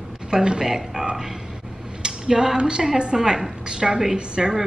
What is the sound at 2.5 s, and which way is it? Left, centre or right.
Speech, right.